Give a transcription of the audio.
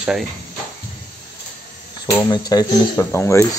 चाय। सो मैं चाय फिनिश करता हूँ गाइस।